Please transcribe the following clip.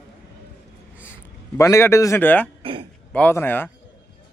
బండి కట్టి చూసింటివా? బాగుతున్నాయా?